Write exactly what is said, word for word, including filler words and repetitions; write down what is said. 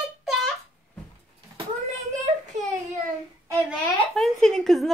Bu benim kızım. Evet. Hani senin kızın?